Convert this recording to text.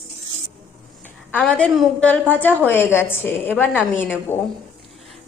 আমাদের মুগ ডাল ভাজা হয়ে গেছে, এবার নামিয়ে নেব।